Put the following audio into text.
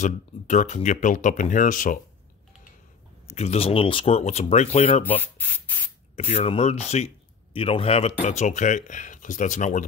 The dirt can get built up in here, so give this a little squirt with some brake cleaner, but if you're in an emergency, you don't have it, that's okay, because that's not where the